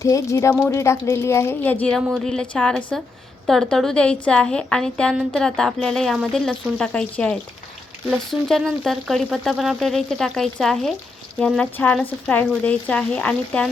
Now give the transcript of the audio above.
इथे जिरा मोहरी टाकलेली आहे. या जिरा मोहरीला छान असं तडतडू द्यायचं आहे आणि त्यानंतर आता आपल्याला यामध्ये लसूण टाकायचे आहेत. लसूणच्या नंतर कढीपत्ता पण आपल्याला इथे टाकायचा आहे. यांना छान असं फ्राय होऊ द्यायचं आहे आणि.